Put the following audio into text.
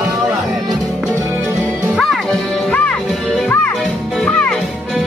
All right. Hey, hey, hey, hey.